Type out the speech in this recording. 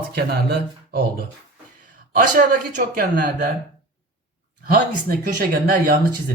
Kenarlı oldu. Aşağıdaki çokgenlerden hangisinde köşegenler yanlış çizilmiş?